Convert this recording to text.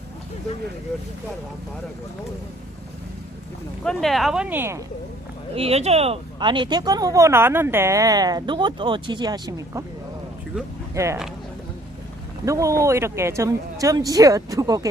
근데 아버님, 요즘 아니 대권 후보 나왔는데 누구 또 지지하십니까? 지금? 예. 누구 이렇게 점지어 두고.